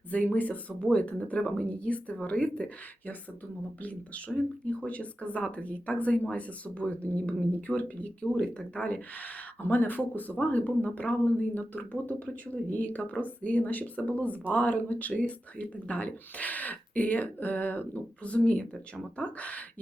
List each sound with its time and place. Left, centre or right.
0.1 s speech: left
4.4 s speech: left
9.6 s speech: left